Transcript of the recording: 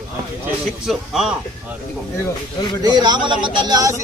6. శ్రీ రాములమ్మ తల్లి.